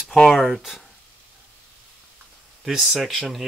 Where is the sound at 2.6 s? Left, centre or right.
Centre.